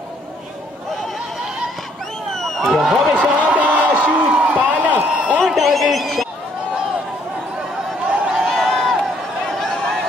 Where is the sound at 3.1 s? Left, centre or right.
Right.